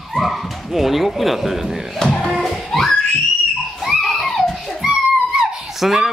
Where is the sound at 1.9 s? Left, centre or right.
Centre.